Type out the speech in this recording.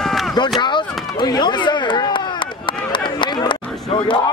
Go, Giles. Yes, sir. Go, y'all.